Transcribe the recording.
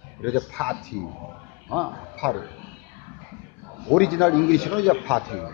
그래서 party, party. Original English는 이제 파티.